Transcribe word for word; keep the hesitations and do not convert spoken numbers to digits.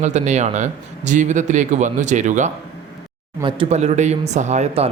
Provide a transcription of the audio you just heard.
തന്നെയാണ് ജീവിതത്തിലേക്ക് വന്നു ചേരുക. മറ്റു പലരുടെയും സഹായത്താലോ.